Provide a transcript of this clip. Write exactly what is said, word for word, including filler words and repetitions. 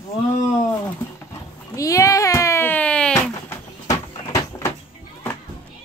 Oh. Yay!